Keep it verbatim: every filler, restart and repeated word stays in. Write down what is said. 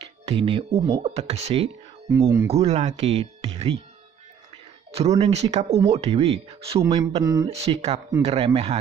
Dene umuk tegese ngunggulake diri. Jroning sikap umuk dhewe sumimpen sikap ngremehake.